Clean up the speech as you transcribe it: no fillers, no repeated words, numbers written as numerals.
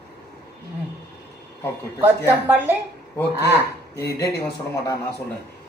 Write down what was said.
Okay. கொத்தமல்லி. Okay, date இவன் சொல்ல மாட்டான், நான் சொல்கிறேன்.